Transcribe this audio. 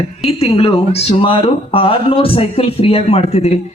ಈ ತಿಂಗಳು ಸುಮಾರು 600 ಸೈಕಲ್ ಫ್ರೀಯಾಗಿ ಮಾಡ್ತಿದೀವಿ.